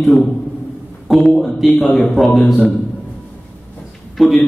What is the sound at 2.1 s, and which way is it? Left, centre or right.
Speech, centre.